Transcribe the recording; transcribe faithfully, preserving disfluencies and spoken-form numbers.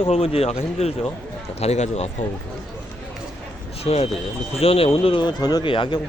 걸으면 이제 약간 힘들죠. 다리가 좀 아파오고 쉬어야 돼요. 근데 그 전에 오늘은 저녁에 야경.